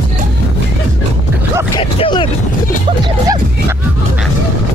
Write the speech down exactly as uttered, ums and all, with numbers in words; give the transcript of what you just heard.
Look at Dylan!